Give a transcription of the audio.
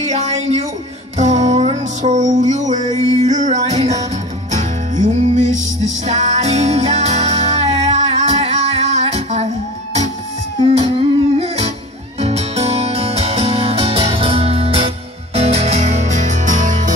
Behind you, no one told you where to run. You missed the starting gun.